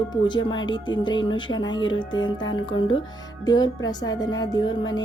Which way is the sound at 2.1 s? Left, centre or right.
Left.